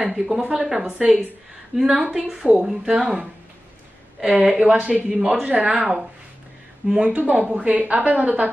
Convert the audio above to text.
Como eu falei pra vocês, não tem forro, então eu achei que de modo geral, muito bom, porque apesar de eu estar